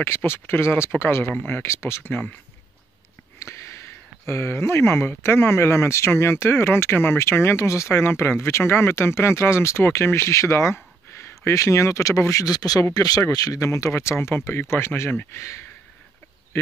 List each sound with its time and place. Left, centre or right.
0.0 s speech: left
3.3 s a sound: left
4.3 s speech: left
12.3 s speech: left